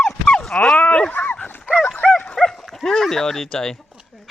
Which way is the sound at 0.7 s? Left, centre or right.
Left.